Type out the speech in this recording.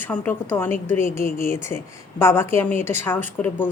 সম্পর্ক তো অনেক দূরে এগিয়ে গিয়েছে। বাবাকে আমি এটা সাহস করে।